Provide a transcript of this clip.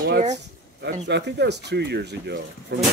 Well, I think that was 2 years ago. From